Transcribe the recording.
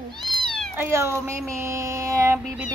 Ayo, Mimi, bibi.